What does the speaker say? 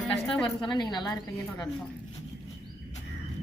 கஷ்டம் வருதுன்னு சொன்னால் நீங்கள் நல்லா இருப்பீங்கன்னு ஒரு அர்த்தம்.